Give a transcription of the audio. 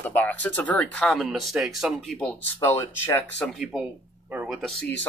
The box. It's a very common mistake. Some people spell it check, some people, or with a C, some